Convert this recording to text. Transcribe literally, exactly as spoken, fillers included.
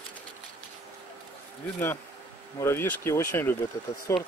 Видно, муравьишки очень любят этот сорт.